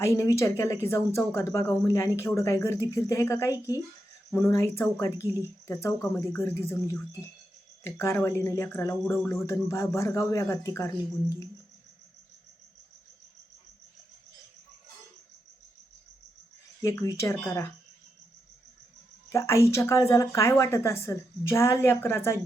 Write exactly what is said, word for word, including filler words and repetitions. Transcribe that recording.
आईनं विचार केला की जाऊन चौकात बघावं म्हणले, आणि खेवडं काय गर्दी फिरते आहे का काय की, म्हणून आई चौकात गेली. त्या चौकामध्ये गर्दी जमली होती. त्या कारवालीनं लेकराला उडवलं होतं आणि भा भरगाव वेगात ती कार निघून गेली. एक विचार करा, त्या आईच्या काळजाला काय वाटत असेल ज्या लेकराचा.